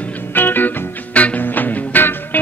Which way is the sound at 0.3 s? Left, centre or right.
Left.